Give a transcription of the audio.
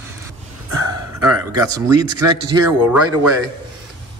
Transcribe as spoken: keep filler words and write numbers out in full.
All right, we got some leads connected here. Well, right away,